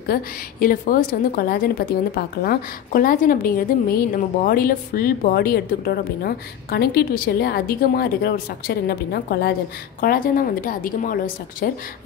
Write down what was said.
இதில் ஃபர்ஸ்ட் வந்து கொலாஜன் பற்றி வந்து பார்க்கலாம். கொலாஜன் அப்படிங்கிறது மெயின் நம்ம பாடியில் ஃபுல் பாடி எடுத்துக்கிட்டோம் அப்படின்னா கனெக்டிவ் டிஷ்யூவில் அதிகமாக இருக்கிற ஒரு ஸ்ட்ரக்சர் என்ன அப்படின்னா கொலாஜன். கொலாஜன் தான் வந்துட்டு அதிகமாக உள்ள ஸ்ட்ரக்சர்.